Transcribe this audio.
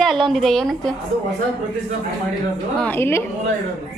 ಅಲ್ಲೊಂದಿದೆ, ಏನಕ್ಕೆ? ಅದು ಹೊಸ ಪ್ರತಿಷ್ಠಾಪನೆ ಮಾಡಿರೋದು. ಇಲ್ಲಿ? ಮೂಲ ಇರೋದು.